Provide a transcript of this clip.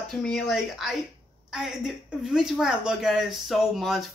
To me, like, the reason why I look at it so much.